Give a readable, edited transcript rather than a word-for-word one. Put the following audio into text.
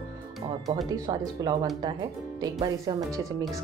और बहुत ही स्वादिष्ट पुलाव बनता है। तो एक बार इसे हम अच्छे से मिक्स।